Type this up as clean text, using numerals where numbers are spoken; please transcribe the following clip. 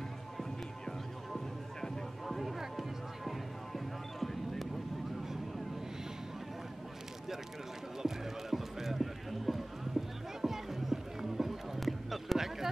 Gyere, keresek a lapi levelet a fejedbe. Neked.